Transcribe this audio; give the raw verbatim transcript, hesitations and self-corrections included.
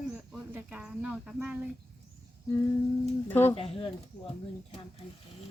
อดแล้วก็น้องกลับมาเลย อืมโทร แต่เฮือนผัวเงินชามพันกี